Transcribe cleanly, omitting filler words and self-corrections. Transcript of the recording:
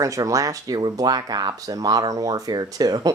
From last year with Black Ops and Modern Warfare 2.